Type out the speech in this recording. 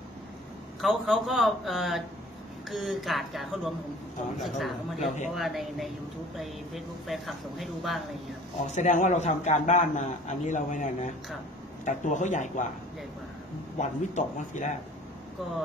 เขาก็ คือการ์ดเขารวมผมศึกษาเขามาเยอะเพราะว่าใน YouTube ใน Facebook แฟนคลับส่งให้ดูบ้างอะไรอย่างเงี้ยครับ อ๋อแสดงว่าเราทำการบ้านมา อันนี้เราไม่นั่นนะ ครับ แต่ตัวเขาใหญ่กว่า ใหญ่กว่า หวั่นวิตกมาทีแรก ก็